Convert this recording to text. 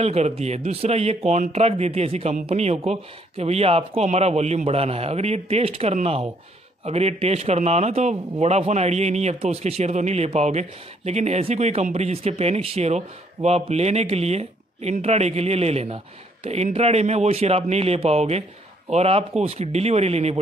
करती है। दूसरा, ये कॉन्ट्रैक्ट देती है ऐसी कंपनियों को कि भैया आपको हमारा वॉल्यूम बढ़ाना है। अगर ये टेस्ट करना हो ना तो वोडाफोन आइडिया ही नहीं, अब तो उसके शेयर तो नहीं ले पाओगे, लेकिन ऐसी कोई कंपनी जिसके पैनिक शेयर हो वो आप लेने के लिए इंट्राडे के लिए ले लेना। तो इंट्राडे में वो शेयर आप नहीं ले पाओगे और आपको उसकी डिलीवरी लेनी पड़ेगी।